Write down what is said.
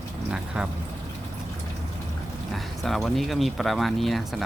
นะครับ นะสำหรับวันนี้ก็มีประมาณนี้นะสำหรับ